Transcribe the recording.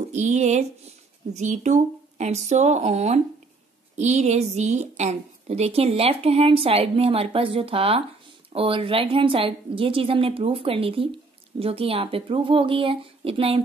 E raise z2 and so on e raise z n। तो देखिए left hand side में हमारे पास जो था और right hand side, ये चीज़ हमने प्रूफ करनी थी जो कि यहाँ पे प्रूफ हो गई है। इतना।